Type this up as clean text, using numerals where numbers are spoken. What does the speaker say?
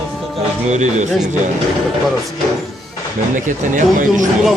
Mecburi diyorsunuz yani. Mecbur ekmek parası geldik. Memlekette ne yapmayı düşünüyorsunuz? Uyduğumuzu.